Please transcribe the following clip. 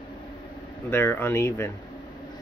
They're uneven.